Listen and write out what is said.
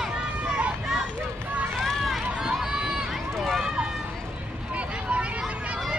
Let's go, Abby.